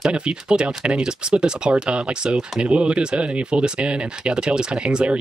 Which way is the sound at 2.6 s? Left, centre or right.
Right.